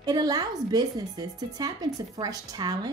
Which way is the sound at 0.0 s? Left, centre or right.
Centre.